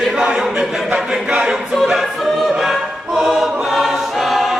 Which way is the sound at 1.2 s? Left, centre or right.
Centre.